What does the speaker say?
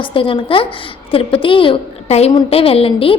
వస్తే కనుక తిరుపతి టైం ఉంటే వెళ్ళండి.